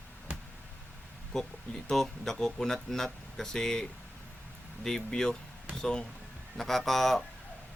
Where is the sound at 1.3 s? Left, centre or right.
Centre.